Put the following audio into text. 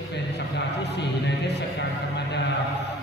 เป็นสัปดาห์ที่ 4 ในเทศกาลธรรมดา